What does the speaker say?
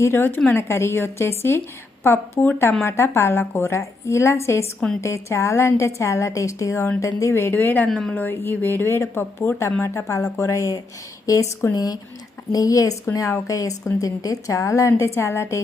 ఈరోజు మన కర్రీ వచ్చేసి పప్పు టమాటా పాలకూర. ఇలా చేసుకుంటే చాలా అంటే చాలా టేస్టీగా ఉంటుంది. వేడివేడి అన్నంలో ఈ వేడివేడి పప్పు టమాటా పాలకూర వేసుకుని, నెయ్యి వేసుకుని, ఆవకాయ వేసుకుని తింటే చాలా అంటే చాలా.